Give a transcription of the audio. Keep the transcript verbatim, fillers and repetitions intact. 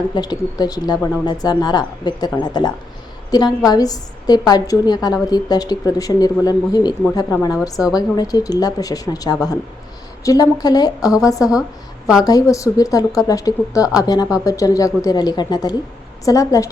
प्लास्टिकमुक्त जिल्हा बनवण्याचा नारा व्यक्त करण्यात आला. दिनांक बावीस ते पाच जून या कालावधीत प्लास्टिक प्रदूषण निर्मूलन मोहिमेत मोठ्या प्रमाणावर सहभागी होण्याचे जिल्हा प्रशासनाचे आवाहन. जिल्हा मुख्यालय अहवासह वाघाई व सुबीर तालुका प्लास्टिकमुक्त अभियानाबाबत जनजागृती रॅली काढण्यात आली. चला प्लास्टिक.